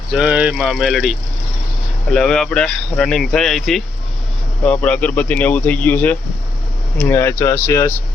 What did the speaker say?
જય મા મેલડી. એટલે હવે આપણે રનિંગ થઈ અહીંથી. તો આપણે અગરબત્તીને એવું થઈ ગયું છે. આ.